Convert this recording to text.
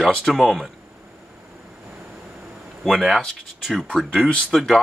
Just a moment. When asked to produce the